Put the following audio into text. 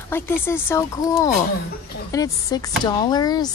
Like, this is so cool. And it's $6.